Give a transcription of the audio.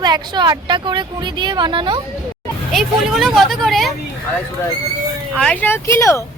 108টা করে কুঁড়ি দিয়ে বানানো। এই ফুলগুলো কত করে? 250 টাকা কিলো।